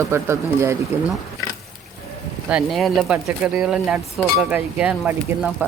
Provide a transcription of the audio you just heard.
ഇഷ്ടപ്പെട്ടെന്ന് വിചാരിക്കുന്നു. തന്നെയല്ല, പച്ചക്കറികളും നട്ട്സും ഒക്കെ കഴിക്കാൻ മടിക്കുന്ന.